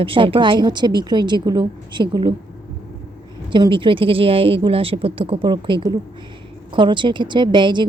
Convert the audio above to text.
তারপর আয় হচ্ছে বিক্রয় যেগুলো সেগুলো, যেমন বিক্রয় থেকে যে আয় এগুলো আসে, প্রত্যক্ষ পরোক্ষ এগুলো। খরচের ক্ষেত্রে ব্যয়।